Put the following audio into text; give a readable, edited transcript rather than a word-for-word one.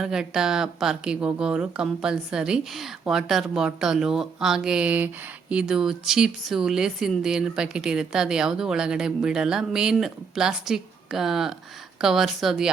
ಬನ್ನೇರುಘಟ್ಟ ಪಾರ್ಕಿಗೆ ಹೋಗೋರು compulsory water bottle, ಹಾಗೆ ಇದು ಚಿಪ್ಸು, ಲೇಸಿಂದ ಏನು ಪ್ಯಾಕೆಟ್ ಇರುತ್ತೆ, ಅದು ಯಾವುದು ಒಳಗಡೆ ಬಿಡಲ್ಲ. Main plastic covers ಅದು.